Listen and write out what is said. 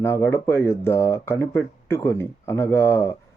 నా గడప యొద్ద కనిపెట్టుకొని, అనగా.